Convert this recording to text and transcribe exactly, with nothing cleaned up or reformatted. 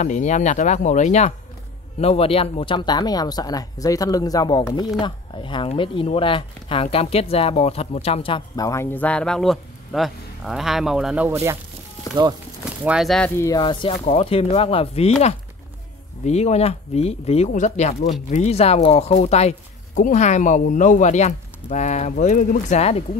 Để anh em nhặt cho bác màu đấy nhá. Nâu và đen một trăm tám mươi ngàn một sợi này, dây thắt lưng da bò của Mỹ nhá. Đấy, hàng made in u ét a, hàng cam kết da bò thật một trăm phần trăm, bảo hành da cho bác luôn. Đây, đấy, hai màu là nâu và đen. Rồi, ngoài ra thì sẽ có thêm cho bác là ví này. Ví các bác nhá, ví ví cũng rất đẹp luôn, ví da bò khâu tay cũng hai màu nâu và đen, và với cái mức giá thì cũng